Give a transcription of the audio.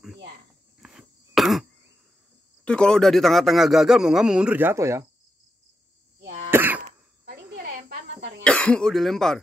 Iya. Terus kalau udah di tengah-tengah gagal mau nggak mau mundur jatuh ya? Ya, paling dilempar motornya. Oh, dilempar.